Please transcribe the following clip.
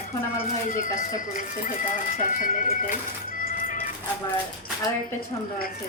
এখন আমার ভাই যে কাজটা করেছে সেটা হচ্ছে আসলে এটাই। আবার আরও একটা ছন্দ আছে।